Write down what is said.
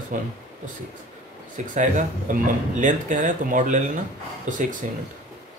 1 तो 6 6 आएगा। लेंथ कह रहे हैं तो मॉड ले लेना, तो 6 यूनिट।